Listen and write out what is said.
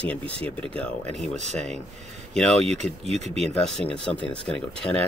CNBC a bit ago, and he was saying, you know, you could be investing in something that's going to go 10x.